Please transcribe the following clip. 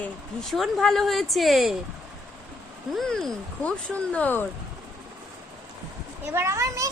ভীষণ ভালো হয়েছে। খুব সুন্দর। এবার আমার মেয়ে।